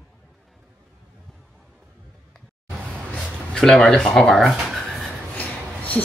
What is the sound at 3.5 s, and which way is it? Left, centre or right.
Speech, centre.